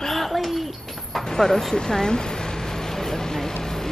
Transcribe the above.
We're not late. Photo shoot time.